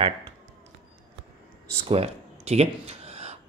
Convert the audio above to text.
At square, ठीक है।